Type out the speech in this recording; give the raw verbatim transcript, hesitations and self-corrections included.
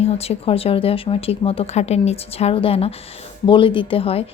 হচ্ছে ঘর ঝাড়ু দেওয়ার সময় ঠিক মতো খাটের নিচে ঝাড়ু দেয় না, বলে দিতে হয়।